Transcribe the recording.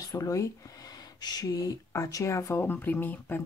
Universului și aceea vom primi pentru.